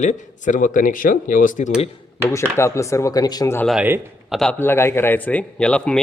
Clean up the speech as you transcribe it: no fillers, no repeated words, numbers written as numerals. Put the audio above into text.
सर्व कनेक्शन व्यवस्थित होईल. बघू शकता, आपलं सर्व कनेक्शन झालं आहे. आता आपल्याला काय करायचं आहे, याला.